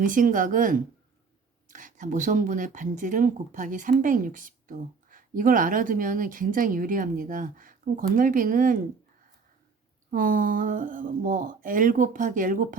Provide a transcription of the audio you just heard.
중심각은 자, 모선분의 반지름 곱하기 360도. 이걸 알아두면 굉장히 유리합니다. 그럼 겉넓이는 뭐 L 곱하기 L 곱하기.